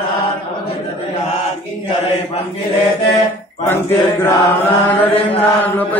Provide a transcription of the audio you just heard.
पङ्किर्ग्रामनागरीं.